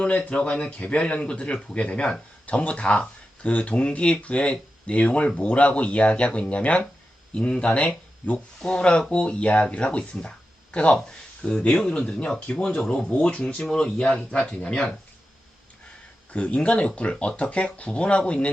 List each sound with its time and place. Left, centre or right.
0.3 s speech: left
10.2 s a sound: left
11.4 s speech: centre
16.3 s speech: left